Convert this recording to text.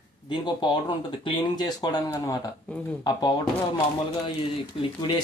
దీనికి ఒక పౌడర్ ఉంటుంది క్లీనింగ్ చేసుకోవడానికి అనమాట. ఆ పౌడర్ మామూలుగా ఈ లిక్విడ్.